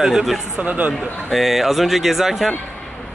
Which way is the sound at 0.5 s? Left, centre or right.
Right.